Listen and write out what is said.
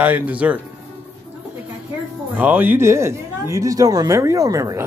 Italian dessert. I don't think I cared for it. Oh, you did. Did I? You just don't remember. You don't remember.